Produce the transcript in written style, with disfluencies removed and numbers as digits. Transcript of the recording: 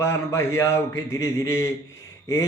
বাহিয়া উঠে ধীরে ধীরে। এ।